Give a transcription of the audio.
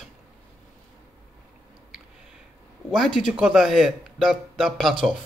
Why did you cut that hair, that part off?